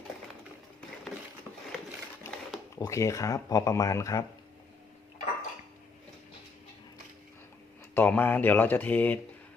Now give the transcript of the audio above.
โอเคครับ พอประมาณครับ ต่อมาเดี๋ยวเราจะเท